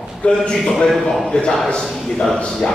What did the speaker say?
根据种类不同，一个叫 ICE，一个叫 ECR。